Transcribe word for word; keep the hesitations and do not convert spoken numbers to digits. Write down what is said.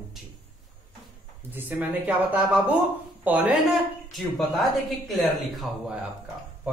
Tube, जिसे मैंने क्या बताया बाबू, पोलन ट्यूब बताया। देखिए क्लियर लिखा हुआ है आपका।